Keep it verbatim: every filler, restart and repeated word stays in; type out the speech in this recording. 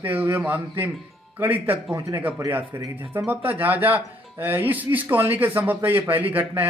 हुए हम अंतिम कड़ी तक पहुंचने का प्रयास करेंगे। संभवतः झाझा इस इस कॉलोनी के संभवतः ये पहली घटना है।